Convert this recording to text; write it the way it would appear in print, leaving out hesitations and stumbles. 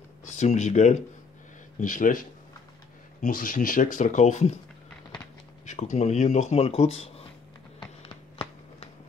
Ist ziemlich geil. Nicht schlecht. Muss ich nicht extra kaufen. Ich gucke mal hier nochmal kurz.